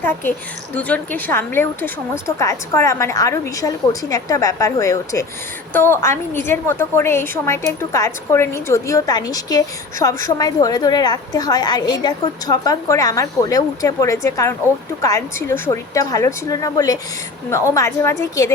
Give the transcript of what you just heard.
থাকে, দুজনকে সামলে উঠে সমস্ত কাজ করা মানে আরও বিশাল কঠিন একটা ব্যাপার হয়ে ওঠে। তো আমি নিজের মতো করে এই সময়টা একটু কাজ করে নিই, যদিও তানিশকে সব সময় ধরে ধরে রাখতে হয়। আর এই দেখো ছপাং করে আমার কোলে উঠে পড়েছে, কারণ ও একটু কাঁদছিল, শরীরটা ভালো ছিল না বলে ও মাঝে মাঝে কেঁদে।